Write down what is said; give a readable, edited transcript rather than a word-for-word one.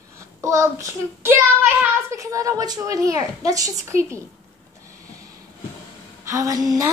Well, can you get out of my house because I don't want you in here. That's just creepy. Have a